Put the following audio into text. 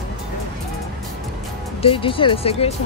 Did you say the cigarettes?